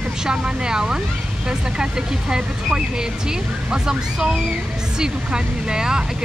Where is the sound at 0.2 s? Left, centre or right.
Right.